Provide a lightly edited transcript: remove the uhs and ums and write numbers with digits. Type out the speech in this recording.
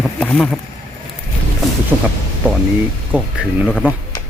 ครับตามมาครับ ท่านผู้ชมครับตอนนี้ก็ถึงแล้วครับเนาะ